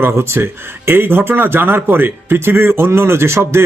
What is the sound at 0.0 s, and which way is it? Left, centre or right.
Speech, right.